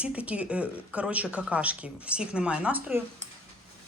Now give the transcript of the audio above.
Всі такі, коротше, какашки, всіх немає настрою.